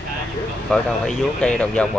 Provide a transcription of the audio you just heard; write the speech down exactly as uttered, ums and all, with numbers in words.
Khỏi cần phải vuốt cây đồng vòng.